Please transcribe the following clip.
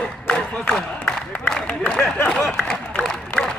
Breakfast.